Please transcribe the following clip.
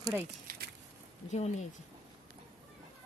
खुडायची, घेऊन यायची.